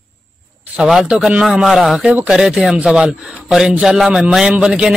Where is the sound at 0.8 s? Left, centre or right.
Centre.